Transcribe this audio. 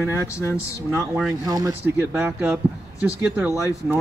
In accidents, not wearing helmets to get back up, just get their life normal.